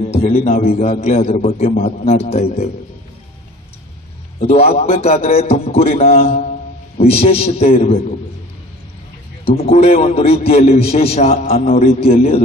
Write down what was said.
ಅಂತ ಹೇಳಿ ನಾವು ಈಗಾಗಲೇ ಅದರ ಬಗ್ಗೆ ಮಾತನಾಡ್ತಾ ಇದ್ದೇವೆ. ಅದು ಆಗ್ಬೇಕಾದ್ರೆ ತುಮಕೂರಿನ ವಿಶೇಷತೆ ಇರಬೇಕು. ತುಮಕೂರೇ ಒಂದು ರೀತಿಯಲ್ಲಿ ವಿಶೇಷ ಅನ್ನೋ ರೀತಿಯಲ್ಲಿ ಅದು.